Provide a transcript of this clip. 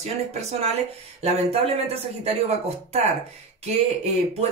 Personales, lamentablemente Sagitario va a costar que pueda